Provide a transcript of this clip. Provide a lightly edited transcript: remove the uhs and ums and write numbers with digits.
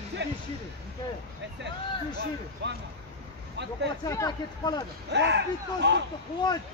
Иди шире, Микаэл. Иди шире. Yo'qotsa ataka ketib qoladi. Quvonch bitta o'zi turibdi, Quvonch.